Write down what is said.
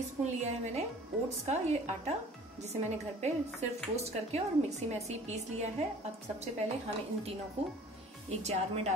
Spoon लिया है मैंने ओट्स का ये आटा, जिसे मैंने घर पे सिर्फ रोस्ट करके और मिक्सी में ऐसे ही पीस लिया है। अब सबसे पहले हम इन तीनों को एक जार में डाल।